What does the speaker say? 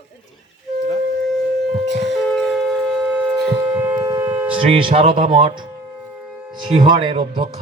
শ্রী সারদা মঠ শিহরের অধ্যক্ষ।